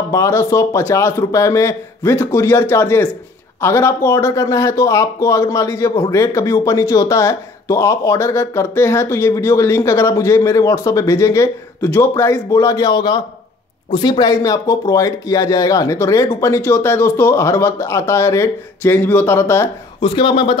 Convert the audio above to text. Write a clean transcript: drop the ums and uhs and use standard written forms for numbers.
1250 रुपये में with courier charges. अगर आपको ऑर्डर करना है तो आपको अगर मान लीजिए रेट कभी ऊपर नीचे होता है तो आप ऑर्डर अगर करते हैं तो ये वीडियो का लिंक अगर आप मुझे मेरे व्हाट्सएप पे भेजेंगे तो जो प्राइस बोला गया होगा उसी प्राइस में आपको प्रोवाइड किया जाएगा। नहीं तो रेट ऊपर नीचे होता है दोस्तों, हर वक्त आता है, रेट चेंज भी होता रहता है। उसके बाद मैं बता